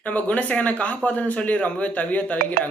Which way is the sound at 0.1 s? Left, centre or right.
Left.